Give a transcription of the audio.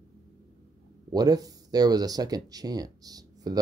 What if there was a second chance for